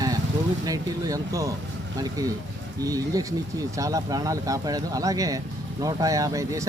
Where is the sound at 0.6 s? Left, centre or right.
Centre.